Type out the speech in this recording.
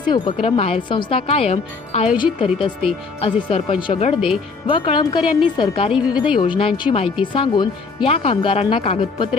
उपक्रम माहेर संस्था कायम आयोजित करीत असते, असे सरपंच गडदे व कळमकर यांनी सरकारी विविध योजनांची माहिती सांगून या कामगारांना कागदपत्रे.